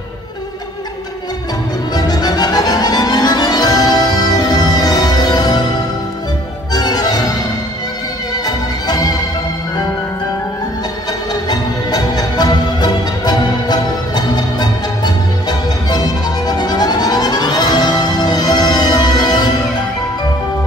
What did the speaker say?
(no speech)